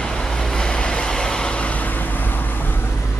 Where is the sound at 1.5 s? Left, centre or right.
Left.